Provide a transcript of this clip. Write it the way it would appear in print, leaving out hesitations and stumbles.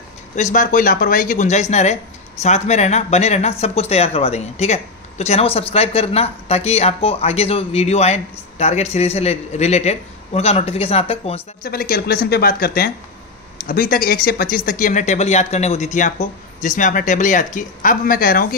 तो इस बार कोई लापरवाही की गुंजाइश ना रहे, साथ में रहना, बने रहना, सब कुछ तैयार करवा देंगे, ठीक है। तो चैनल को सब्सक्राइब करना ताकि आपको आगे जो वीडियो आए टारगेट सीरीज से रिलेटेड उनका नोटिफिकेशन आप तक पहुंचता है। सबसे पहले कैलकुलेशन पे बात करते हैं। अभी तक 1 से 25 तक की हमने टेबल याद करने को दी थी आपको, जिसमें आपने टेबल याद की। अब मैं कह रहा हूँ कि